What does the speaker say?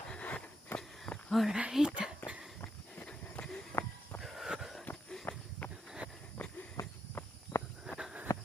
Alright.